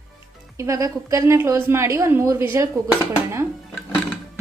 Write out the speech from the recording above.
ಇವಾಗ ಕುಕ್ಕರ್ನ ಕ್ಲೋಸ್ ಮಾಡಿ ಒಂದು 3 ವಿಷಲ್ ಕೂಗಿಸ್ಕೊಳ್ಳೋಣ.